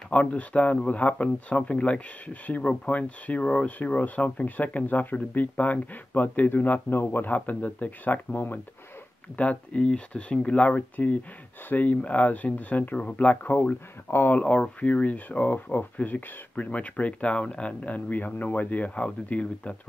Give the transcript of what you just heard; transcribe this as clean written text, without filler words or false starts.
understand what happened something like 0.00 something seconds after the Big Bang, but they do not know what happened at the exact moment. That is the singularity, same as in the center of a black hole. All our theories of physics pretty much break down, and we have no idea how to deal with that.